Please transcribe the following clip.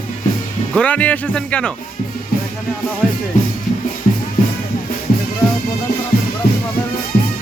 ঘোড়া নিয়ে এসেছেন কেন? এখানে আনা হয়েছে। ঘোড়া প্রদান করার জন্য, ঘোড়া।